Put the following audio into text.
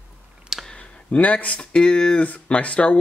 Next is my Star